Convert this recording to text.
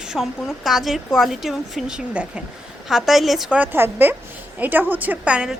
সম্পূর্ণ কাজের কোয়ালিটি এবং ফিনিশিং দেখেন, হাতায় লেস করা থাকবে। এটা হচ্ছে প্যানেল।